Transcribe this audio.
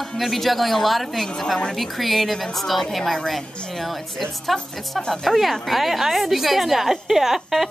I'm going to be juggling a lot of things if I want to be creative and still pay my rent. You know, it's tough. It's tough out there. Oh yeah, I understand that. Yeah.